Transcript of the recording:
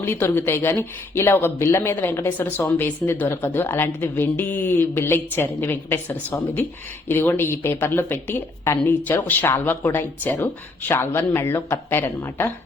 దొరుకుతాయి కానీ ఇలా ఒక బిల్ల మీద వెంకటేశ్వర స్వామి వేసింది దొరకదు. అలాంటిది వెండి బిళ్ళ ఇచ్చారండి వెంకటేశ్వర స్వామిది. ఇదిగోండి ఈ పేపర్లో పెట్టి అన్ని ఇచ్చారు. ఒక శాల్వా కూడా ఇచ్చారు. శాల్వాని మెడలో కప్పారనమాట.